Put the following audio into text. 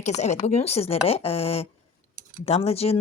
Herkese evet, bugün sizlere Damlacığın.